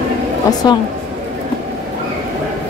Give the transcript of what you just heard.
Kosong.